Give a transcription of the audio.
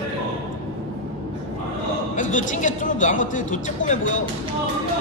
근데 너 찐 게 좀 더 나은 것 같아. 더 쬐꼬매 보여.